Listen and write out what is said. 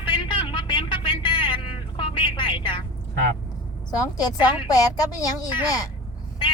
เป็นเทิงบ่เป็นก็เป็นแต่อันโคกเลขไหลจ้ะ ครับ 2728กับอีหยังอีกแม่